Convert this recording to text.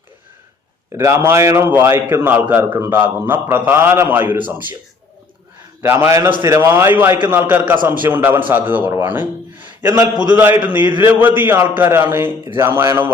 രാമായണം വായിക്കുന്ന ആൾക്കാർക്കുണ്ടാകുന്ന പ്രധാനമായൊരു സംശയം, രാമായണം സ്ഥിരമായി വായിക്കുന്ന ആൾക്കാർക്ക് ആ സംശയം ഉണ്ടാവാൻ സാധ്യത കുറവാണ്. എന്നാൽ പുതുതായിട്ട് നിരവധി ആൾക്കാരാണ് രാമായണം.